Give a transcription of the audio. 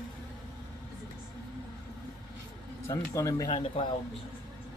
Sun's gone in behind the clouds.